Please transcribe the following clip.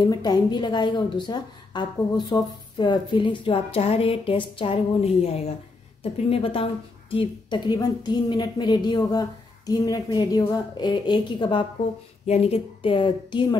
में टाइम भी लगाएगा और दूसरा आपको वो सॉफ्ट फीलिंग्स जो आप चाह रहे हैं, टेस्ट चाह रहे हैं, वो नहीं आएगा। तो फिर मैं बताऊं कि तकरीबन 3 मिनट में रेडी होगा, 3 मिनट में रेडी होगा। एक ही कबाब को यानी कि 3।